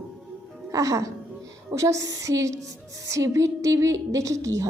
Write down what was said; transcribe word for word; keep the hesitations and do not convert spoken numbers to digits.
আহা, ওসব CV TV দেখে কী হয়?